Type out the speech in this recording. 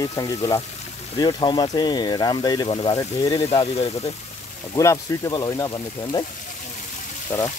चङ्गी गुलाब। र यो ठाउँमा चाहिँ रामदाईले भन्नुभएको थियो, धेरैले दाबी गरेको चाहिँ गुलाब सुइटेबल होइन भन्ने थियो नि दाइ, तर।